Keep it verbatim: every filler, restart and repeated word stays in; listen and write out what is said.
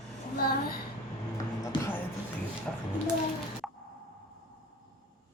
나 음, 다 해도 되겠다.